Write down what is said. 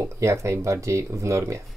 jak najbardziej w normie.